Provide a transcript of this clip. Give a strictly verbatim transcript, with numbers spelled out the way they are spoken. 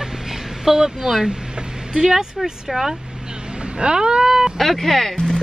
Pull up more. Did you ask for a straw? No. Ah, okay.